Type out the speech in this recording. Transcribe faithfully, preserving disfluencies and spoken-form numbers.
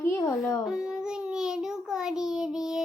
কি হলো? আমাকে নেড়ু করিয়ে দিয়ে।